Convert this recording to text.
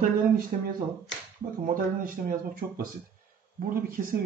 Modellenen işlemi yazalım. Bakın, modellenen işlemi yazmak çok basit. Burada bir kesir.